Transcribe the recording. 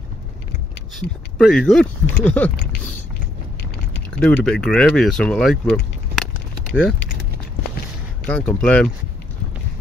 Pretty good. Could do with a bit of gravy or something like, but yeah, can't complain.